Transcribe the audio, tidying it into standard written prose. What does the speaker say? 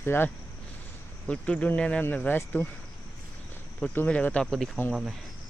फिलहाल पुट्टू ढूंढने में मैं व्यस्त हूँ, पुट्टू मिलेगा तो आपको दिखाऊंगा मैं।